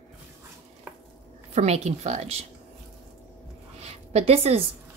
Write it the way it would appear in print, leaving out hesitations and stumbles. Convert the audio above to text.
For making fudge. But this is